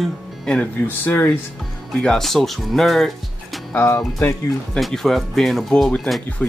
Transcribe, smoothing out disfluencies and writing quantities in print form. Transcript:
Interview series. We got Social Nerd. We thank you for being aboard. We thank you for